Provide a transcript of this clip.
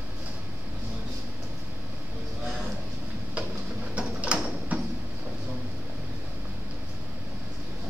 Bawipa.